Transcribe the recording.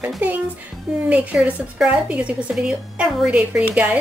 Things. Make sure to subscribe because we post a video every day for you guys.